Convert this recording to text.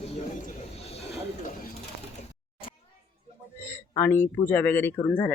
आणि पूजा वगैरे करून झाल्या.